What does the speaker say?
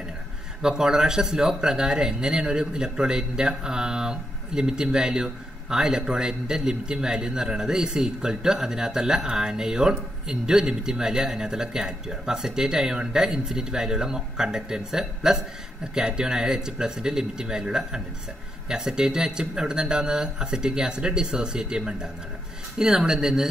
അപ്പോൾ Kohlrausch's law പ്രകാരം എങ്ങനെയാണ് ഒരു ഇലക്ട്രോലൈറ്റിന്റെ ലിമിറ്റിംഗ് വാല്യൂ? ആ ഇലക്ട്രോലൈറ്റിന്റെ ലിമിറ്റിംഗ് വാല്യൂ എന്ന് പറയുന്നത് is equal to അതിനകത്തുള്ള anion into limiting value അതിനകത്തുള്ള കാറ്റിയോൺ. അപ്പോൾ അസറ്റേറ്റ് അയോണിന്റെ ഇൻഫിനിറ്റ് വാല്യൂ ഉള്ള conductance plus cation ആയ എച്ച് പ്ലസിന്റെ ലിമിറ്റിംഗ് വാല്യൂ ഉള്ള conductance. Acetate H എവിടെ നിന്നുണ്ടാകുന്നത്? Acetic acid dissociate ചെയ്യുമ്പോൾ ഉണ്ടാകുന്നതാണ്. ഇനി നമ്മൾ എന്ത് ചെയ്യുന്നത്?